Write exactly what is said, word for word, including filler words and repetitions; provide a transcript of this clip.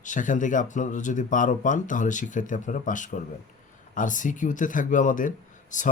সেখান থেকে আপনারা যদি বারো পান তাহলে শিক্ষার্থী আপনারা পাশ করবেন। আর সিকিউতে থাকবে আমাদের।